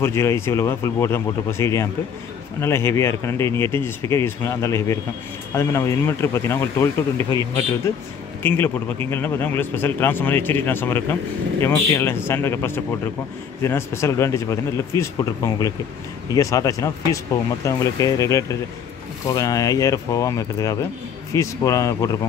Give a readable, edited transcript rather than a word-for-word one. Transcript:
40 IC உள்ள full board தான் போட்டிருப்போம். சிடி ஆம்பு நல்லா ஹெவியாக இருக்கும். ரெண்டு நீங்கள் 8 inch speaker use பண்ண அந்த அளவு ஹெவியாக இருக்கும். அதே மாதிரி நம்ம இன்வெர்ட்டர் பார்த்தீங்கன்னா உங்களுக்கு 12 to 24 inverter வந்து கிங்கில் போட்டிருப்போம். கிங்கில் பார்த்தீங்கன்னா உங்களுக்கு special transformer, HD transformer இருக்கும். எம்எஃப்டி நல்லா ஸ்டாண்டர்ட் கெப்பாசிட்டி போட்டிருக்கும். இது என்ன ஸ்பெஷல் அட்வான்டேஜ் பார்த்தீங்கன்னா இதில் ஃபீஸ் போட்டிருப்போம். உங்களுக்கு இங்கே ஷார்ட் ஆச்சுன்னா ஃபீஸ் போகும். மொத்தம் உங்களுக்கு ரெகுலேட்டர் போக 5000 போகாமல் இருக்கிறதுக்காக ஃபீஸ் போட்டிருப்போம்.